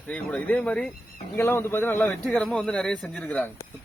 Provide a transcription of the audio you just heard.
செய்யக்கூடாது. இதே மாதிரி இங்கெல்லாம் வந்து பாத்தீங்கன்னா நல்லா வெற்றிகரமா வந்து நிறைய செஞ்சிருக்கிறாங்க.